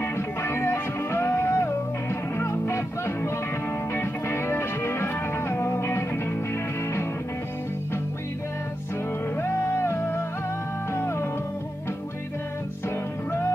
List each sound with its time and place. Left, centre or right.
0.0 s music: left
9.4 s music: left